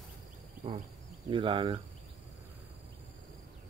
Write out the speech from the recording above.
Oh, Milano.